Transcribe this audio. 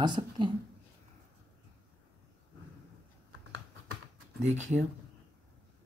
सकते हैं। देखिए।